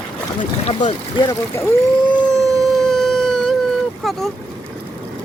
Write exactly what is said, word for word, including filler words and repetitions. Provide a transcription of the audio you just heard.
한번, 한번 열어볼게요. 우, 파도.